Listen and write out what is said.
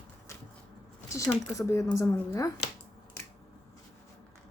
Dziesiątkę sobie jedną zamaluję.